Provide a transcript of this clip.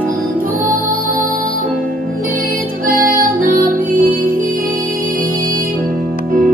Ond o, nid fel na bu hi.